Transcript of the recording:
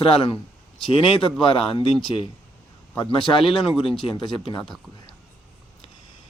వస్త్రాలను చేనేత ద్వారా అందించే పద్మశాలీలను గురించి ఎంత చెప్పినా తక్కువే.